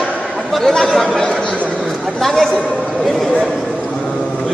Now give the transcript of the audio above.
అటు లాగేసి.